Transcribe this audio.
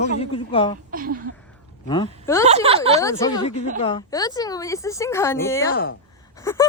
소개시켜줄까? 어? 여자친구 소개시켜줄까? 여자친구분 있으신 거 아니에요? 없다.